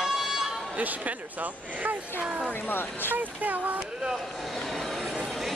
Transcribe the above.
Yeah, she pinned herself. Hi, Sarah. Pretty much. Hi, Sarah.